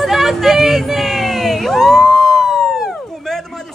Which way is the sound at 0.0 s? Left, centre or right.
Centre.